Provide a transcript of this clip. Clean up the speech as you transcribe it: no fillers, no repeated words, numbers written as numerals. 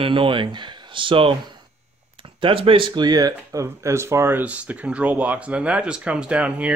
Annoying. So that's basically it as far as the control box. And then that just comes down here.